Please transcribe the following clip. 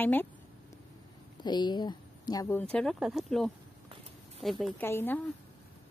Mét thì nhà vườn sẽ rất là thích luôn, tại vì cây nó.